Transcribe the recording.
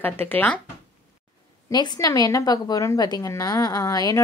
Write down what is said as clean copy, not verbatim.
கற்றுக்கலாம். நெக்ஸ்ட் நம்ம என்ன பார்க்க போகிறோம்னு பார்த்தீங்கன்னா, என்னோட